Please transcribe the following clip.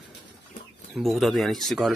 Buğdadır, yəni ikisi qarışıq.